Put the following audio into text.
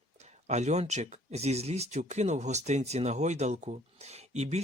Альончик зі злістю кинув гостинці на гойдалку і більше.